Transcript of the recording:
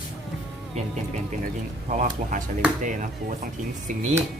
เปลี่ยนเปลี่ยนเปลี่ยนเปลี่ยนเดี๋ยวทิ้งเพราะว่ากูหาชาเลวิเต้นะกูก็ต้องทิ้งสิ่งนี้